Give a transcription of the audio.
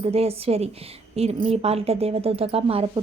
హృదయేశ్వరి మీ పాలిట దేవదూతగా మారబోతుంది.